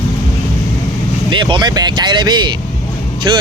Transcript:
นี่ผมไม่แปลกใจเลยพี่ ชื่อ